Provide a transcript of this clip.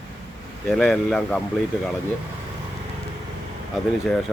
ഇലയെല്ലാം complete കളഞ്ഞ് അതിനുശേഷം.